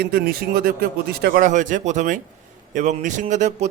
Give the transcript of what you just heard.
কিন্তু নৃসিংহদেবকে প্রতিষ্ঠা করা হয়েছে প্রথমেই, এবং নৃসিংহদেব।